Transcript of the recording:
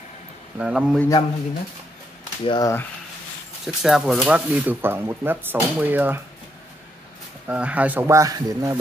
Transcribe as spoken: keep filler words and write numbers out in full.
Là năm mươi lăm xăng ti mét. Thì uh, chiếc xe vừa các bác đi từ khoảng một mét sáu mươi hai sáu ba đến.